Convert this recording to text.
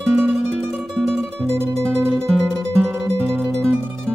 (no speech)